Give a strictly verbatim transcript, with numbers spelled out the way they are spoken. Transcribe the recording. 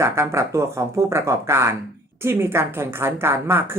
จากการปรับตัวของผู้ประกอบการที่มีการแข่งขันการมากขึ้น